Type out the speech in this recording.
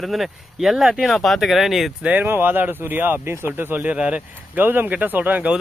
இருந்துன்னு எல்லாத்தையும் நான் பாத்துக்கிறேன், நீ தைரியமா வாதாடு சூர்யா அப்படின்னு சொல்லிட்டு சொல்லிடுறாரு. கௌதம் கிட்ட சொல்றாங்க.